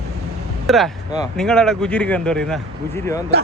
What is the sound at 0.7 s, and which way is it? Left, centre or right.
Speech, centre.